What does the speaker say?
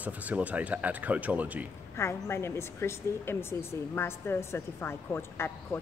A facilitator at Coachology. Hi, my name is Christy, MCC, Master Certified Coach at